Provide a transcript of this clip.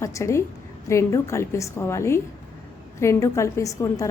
పచ్చడి రెండు కలిపేసుకోవాలి. రెండు కలిపేసుకున్న తర్వాత.